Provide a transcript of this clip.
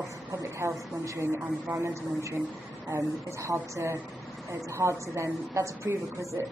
Public health monitoring and environmental monitoring, it's hard to then, that's a prerequisite.